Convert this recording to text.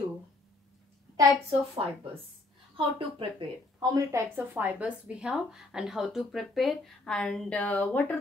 Types of fibers, how to prepare, how many types of fibers we have and how to prepare, and what are